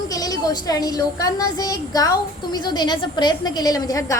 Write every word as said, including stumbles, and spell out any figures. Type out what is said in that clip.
केलेली गोष्ट आहे आणि लोकांना जे एक गाव तुम्ही जो देण्याचा प्रयत्न केलेला, म्हणजे ह्या गाव.